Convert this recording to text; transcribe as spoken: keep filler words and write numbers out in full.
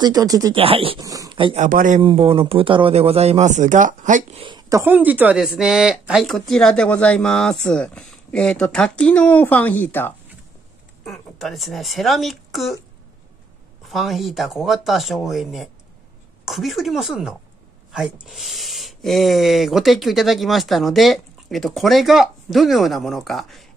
着いて落ち着いて、はい。はい、暴れん坊のプー太郎でございますが、はい。えっと、本日はですね、はい、こちらでございます。えっと、多機能ファンヒーター。うんとですね、セラミックファンヒーター小型省エネ。首振りもすんの？はい。えー、ご提供いただきましたので、えっと、これがどのようなものか。